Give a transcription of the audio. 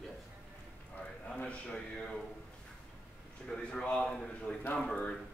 Yes. All right, I'm going to show you, these are all individually numbered.